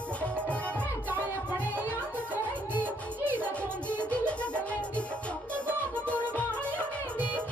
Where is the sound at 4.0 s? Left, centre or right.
Centre.